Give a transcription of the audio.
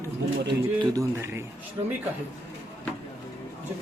तुम्ही तू दोन धर रे. श्रमिक आहेत, जे.